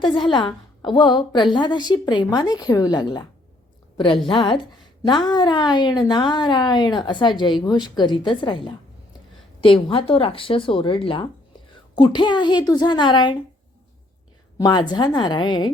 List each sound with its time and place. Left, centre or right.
0.0 s a woman's voice: centre
14.6 s a woman's voice: centre